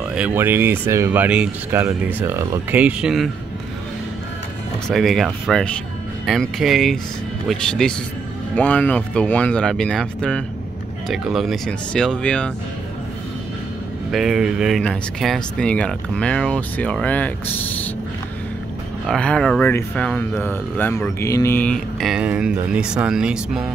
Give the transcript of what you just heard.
What it is, everybody, just got this location. Looks like they got fresh MKs, which this is one of the ones that I've been after. Take a look, Nissan Silvia. Very, very nice casting. You got a Camaro CRX. I had already found the Lamborghini and the Nissan Nismo.